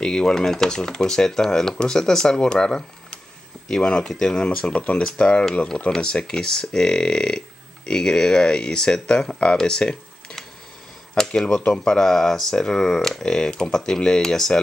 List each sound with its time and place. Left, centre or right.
0.0 s speech: centre; by 5.4 s left
5.9 s speech: centre
11.4 s speech: centre